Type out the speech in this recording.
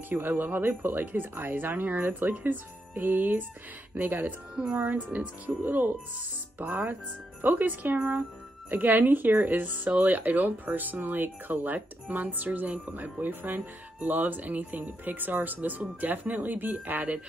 Cute. I love how they put like his eyes on here and it's like his face, and they got its horns and its cute little spots. Focus camera. Again, here is Sulley. I don't personally collect Monsters Inc., but my boyfriend loves anything Pixar, so this will definitely be added.